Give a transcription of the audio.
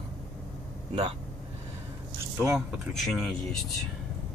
Да, что подключение есть.